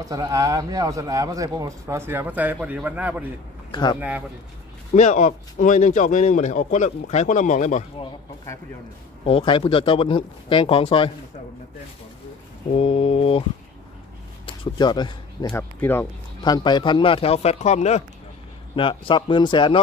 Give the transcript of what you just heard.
สระอา เมียเอาสระอามาใส่ ผมเอาสอเสือมาใส่ พอดีวันหน้าพอดี ครับ วันหน้าพอดี เมียออกหน่วยหนึ่ง จะออกหน่วยหนึ่งบ่เนี่ย ออกคนละ ขายคนละหม่องเลยบ่ บ่ครับ ผมขายผู้เดียวเนี่ย โอ้ ขายผู้เดียว เจ้าบ่แต่งของซอย มาแต่งของอยู่ โอ้ สุดยอดเลยนะครับ พี่น้อง ผ่านไปผ่านมาแถวแฟลตคอมเนอะ นะ ทรัพย์หมื่นแสนเนาะ